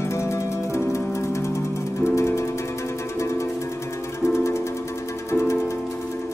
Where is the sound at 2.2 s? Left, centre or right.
Left.